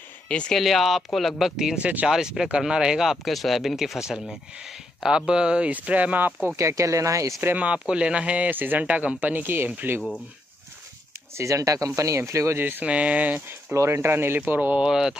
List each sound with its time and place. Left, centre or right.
0.3 s speech: centre
0.6 s speech: centre
1.8 s speech: right
2.0 s speech: centre
3.1 s speech: centre; by 6.5 s right
6.5 s speech: right
7.5 s speech: centre
11.3 s speech: right
12.5 s speech: right
12.8 s speech: right
13.7 s speech: right
14.8 s speech: centre